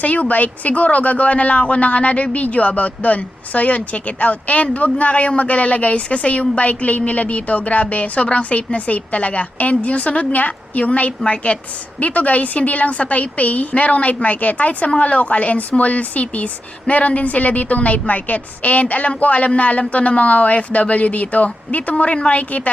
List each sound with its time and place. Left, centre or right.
0.0 s speech: left